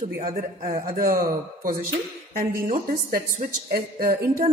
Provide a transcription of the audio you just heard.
To the other position, and we notice that switch internal.